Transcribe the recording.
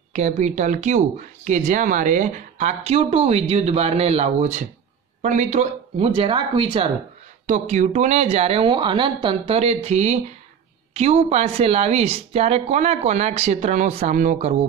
Capital ક્યુ, કે જ્યાં મારે આ Q2 વિદ્યુત ભારને લાવવો છે. પણ મિત્રો, હું જરાક વિચારું તો Q2ને જ્યારે હું અનંત અંતરેથી ક્યુ પાસે લાવીશ ત્યારે કોના કોના ક્ષેત્રનો સામનો કરવો?